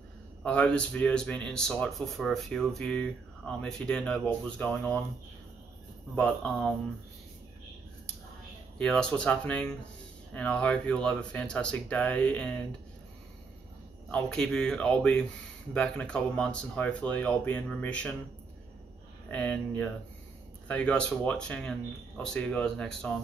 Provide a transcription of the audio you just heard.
I hope this video has been insightful for a few of you, if you didn't know what was going on. But yeah, that's what's happening, and I hope you'll have a fantastic day, and I'll be back in a couple months, and hopefully I'll be in remission. And yeah, thank you guys for watching, and I'll see you guys next time.